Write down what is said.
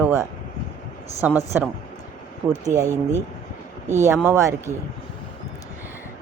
సంవత్సరం పూర్తి అయింది. ఈ అమ్మవారికి.